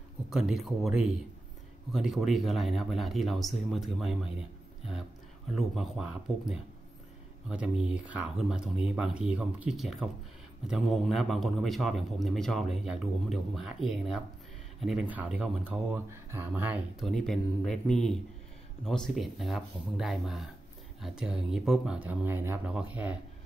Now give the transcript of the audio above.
Google Discovery Google Discovery คืออะไรนะครับ เวลาที่เราซื้อมือถือใหม่ๆเนี่ยนะครับลูบมาขวาปุ๊บเนี่ย มันก็จะมีข่าวขึ้นมาตรงนี้ บางทีก็ขี้เกียจเขามันจะงงนะ บางคนก็ไม่ชอบอย่างผมเนี่ยไม่ชอบเลย อยากดูผมเดี๋ยวผมหาเองนะครับ อันนี้เป็นข่าวที่เขาเหมือนเขาหามาให้ ตัวนี้เป็น Redmi Note 11 นะครับ ผมเพิ่งได้มา เจออย่างนี้ปุ๊บจะทำไงนะครับ เราก็แค่